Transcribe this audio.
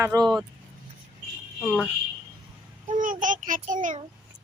রোদ। আম্মা। তুমি দেখাতে নাও।